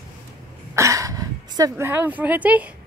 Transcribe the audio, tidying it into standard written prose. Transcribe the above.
£7 for a hoodie.